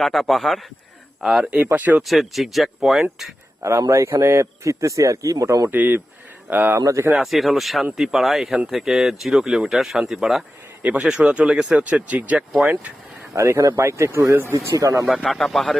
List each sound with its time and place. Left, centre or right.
0.0 s speech: centre
1.5 s speech: centre
2.0 s speech: centre
3.6 s a man's voice: right
5.7 s speech: right
6.7 s a man's voice: right
7.1 s speech: centre
10.8 s speech: centre
13.3 s a man's voice: right
15.2 s speech: centre